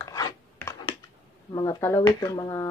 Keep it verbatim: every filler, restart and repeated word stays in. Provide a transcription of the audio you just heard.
Mga talawit yung mga.